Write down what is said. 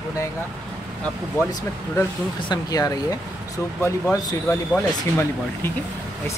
बनाएगा आपको बॉल। इसमें टोटल तीन किस्म की आ रही है, सूप वाली बॉल, स्वीट वाली ball, ice cream वाली बॉल, ठीक है।